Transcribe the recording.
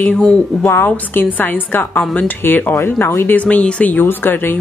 हूँ wow skin science का almond hair oil. Now days मैं इसे यूज़ कर रही।